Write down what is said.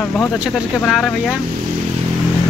बहुत अच्छे तरीके बना रहे हैं भैया।